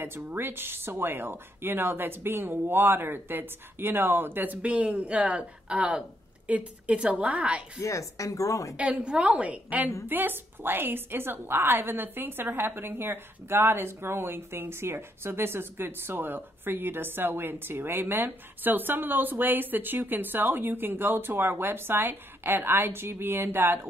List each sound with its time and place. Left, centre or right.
0.0 s a woman's voice: right
7.8 s speech: left
8.7 s a woman's voice: centre; by 23.9 s right